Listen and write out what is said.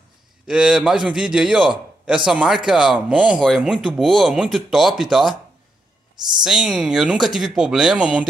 Mais um vídeo aí, ó. Essa marca Monroe é muito boa, muito top, tá? Eu nunca tive problema, montei.